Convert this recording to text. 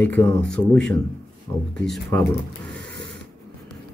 Make a solution of this problem.